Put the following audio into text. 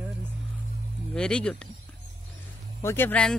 Very good. Okay friends.